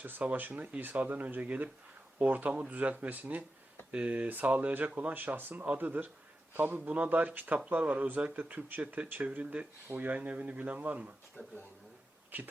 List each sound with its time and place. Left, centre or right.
0.0 s a man's voice: right
11.4 s speech: left
12.3 s speech: right